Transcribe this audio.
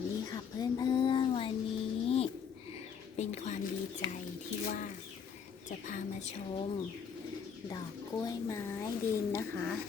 นี่ค่ะเพื่อนๆวันนี้ เป็นความดีใจที่ว่า จะพามาชม ดอกกล้วยไม้ดินนะคะ